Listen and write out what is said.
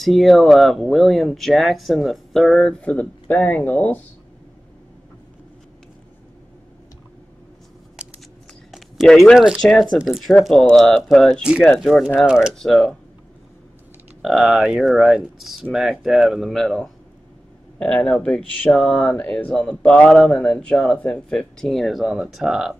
Teal of William Jackson III for the Bengals. Yeah, you have a chance at the triple, Pudge. You got Jordan Howard, so you're right smack dab in the middle. And I know Big Sean is on the bottom, and then Jonathan 15 is on the top.